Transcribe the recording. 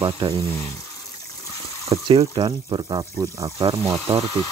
Pada ini kecil dan berkabut agar motor